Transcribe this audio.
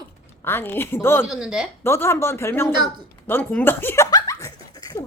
아니, 너 어디 뒀는데? 너도 한번 별명 좀. 공덕이. 넌 공덕이야.